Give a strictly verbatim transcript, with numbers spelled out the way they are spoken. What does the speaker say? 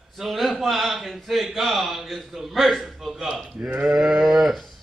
So that's why I can say God is the merciful God. Yes.